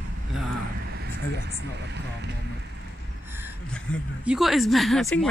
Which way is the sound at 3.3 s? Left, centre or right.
Centre.